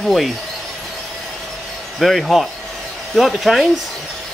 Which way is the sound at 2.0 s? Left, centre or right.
Centre.